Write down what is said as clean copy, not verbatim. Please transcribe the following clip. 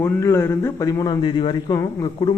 1ல இருந்து 13ஆம் தேதி வரைக்கும் உங்கள் குடும்ப